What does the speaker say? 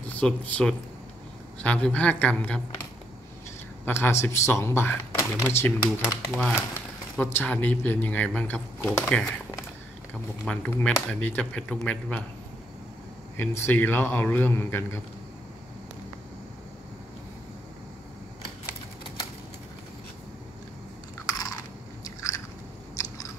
สุดๆ35 กรัมครับ ราคา 12 บาท เดี๋ยวมาชิมดูครับว่ารสชาตินี้เป็นยังไงบ้างครับโกแก่ ครับบอกมันทุกเม็ด อันนี้จะเผ็ดทุกเม็ดป่ะ เห็นสีแล้วเอาเรื่องเหมือนกันครับ